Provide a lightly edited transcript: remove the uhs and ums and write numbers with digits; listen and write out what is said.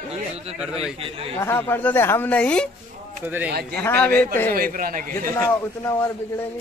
हाँ परसों से हम नहीं सुधरेंगे। हाँ बेटे, जितना उतना और बिगड़ेंगे।